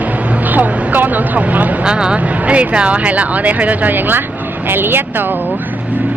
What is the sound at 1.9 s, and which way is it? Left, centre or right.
A woman's voice, centre.